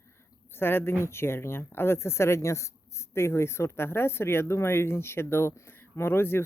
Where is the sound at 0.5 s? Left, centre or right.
Left.